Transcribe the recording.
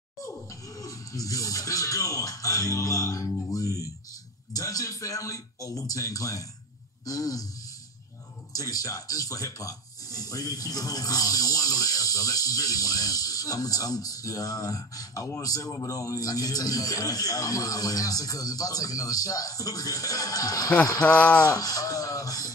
This is a good one. This is a good one. I ain't gonna lie. Ooh-wee. Dungeon Family or Wu-Tang Clan? Take a shot. This is for hip hop. Are you gonna keep it home? I don't even want to know the answer unless you really want to answer. Yeah. I want to say one, but I don't even. I can't tell you. I'm gonna answer because if I take another shot. Okay.